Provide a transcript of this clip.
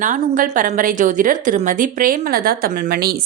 நான் உங்கள் பரம்பரை ஜோதிடர் திருமதி பிரேமலதா தமிழ்மணி.